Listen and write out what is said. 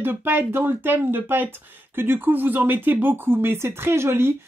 De pas être dans le thème, de pas être que du coup vous en mettez beaucoup, mais c'est très joli.